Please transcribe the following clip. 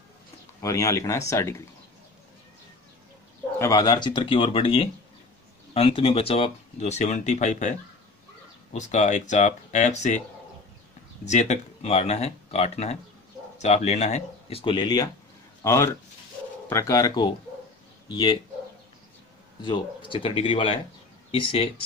और यहाँ लिखना है 60 डिग्री। अब आधार चित्र की ओर बढ़िए। अंत में बचा हुआ जो 75 है उसका एक चाप F से J तक मारना है, काटना है, चाप लेना है, इसको ले लिया और प्रकार को ये जो 75 डिग्री वाला है इससे।